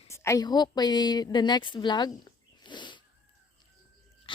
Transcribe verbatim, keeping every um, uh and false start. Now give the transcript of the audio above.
I hope by the next vlog.